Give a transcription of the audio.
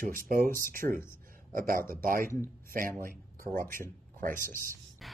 To expose the truth about the Biden family corruption crisis.